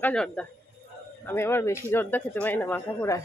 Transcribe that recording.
জর্দা, আমি আবার বেশি জর্দা খেতে পারি না, মাথা ঘোরায়।